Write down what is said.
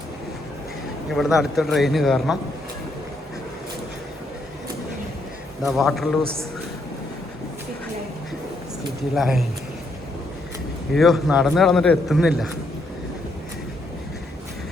ഇവിടുന്ന് അടുത്ത ട്രെയിന് കയറണം. The Waterloo city line. അയ്യോ, നടന്ന് നടന്നിട്ട് എത്തുന്നില്ല.